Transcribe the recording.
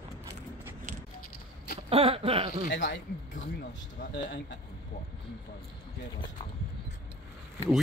Er war ein grüner Strahl, boah, grün war gelber Strahl.